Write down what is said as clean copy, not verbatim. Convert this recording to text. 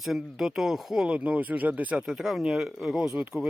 До того холодно, ось уже 10 травня розвитку.